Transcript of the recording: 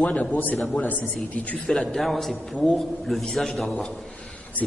D'abord, c'est d'abord la sincérité. Tu fais la da'wah, c'est pour le visage d'Allah. C'est